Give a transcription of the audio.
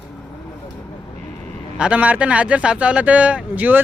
आता मारताना हात जर साप चावला तर जीव.